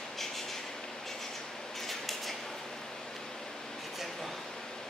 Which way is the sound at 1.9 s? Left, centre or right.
Centre.